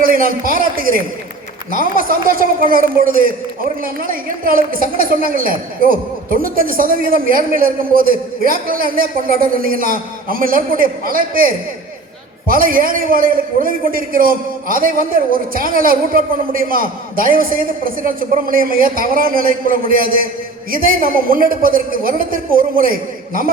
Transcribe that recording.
நான் பாராட்டுகிறேன். நாம சந்தோஷமா கொண்டாடும் பொழுது அவர்கள் நம்மளால இயன்ற அளவுக்கு சங்கடம் சொன்னாங்கல்ல, யோ 95% ஏழ்மையில் இருக்கும்போது விழாக்கள் என்ன கொண்டாடம் சொன்னீங்கன்னா நம்ம எல்லாருக்கூடிய பல பேர் பல ஏழை வாழைகளுக்கு உதவி கொண்டிருக்கிறோம். அதை வந்து ஒரு சேனலை ரூட் அவுட் பண்ண முடியுமா? தயவு செய்து பிரசிடென்ட் சுப்பிரமணியம் ஐயா தவறான நிலைக்கொள்ள முடியாது. இதை நம்ம முன்னெடுப்பதற்கு வருடத்திற்கு ஒரு முறை நம்ம.